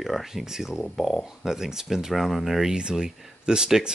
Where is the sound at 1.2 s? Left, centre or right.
Centre.